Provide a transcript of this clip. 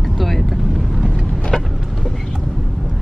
Кто это?